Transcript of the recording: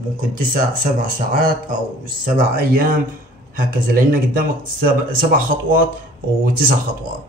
ممكن 7 ساعات أو 7 أيام هكذا، لأن قدامك 7 خطوات و9 خطوات.